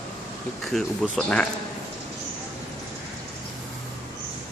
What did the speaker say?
นี่คืออุโบสถนะฮะ